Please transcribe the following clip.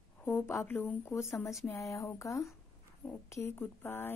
Hope आप लोगों को समझ में आया होगा। Okay, good bye.